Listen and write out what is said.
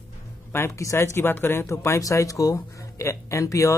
Pipe की size की बात करें तो पाइप साइज को NP।